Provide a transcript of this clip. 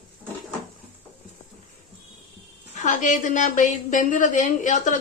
ಹಾಗೆ ಇದನ್ನ ಬೆಂದಿರೋದು ಯಾವ ತರ.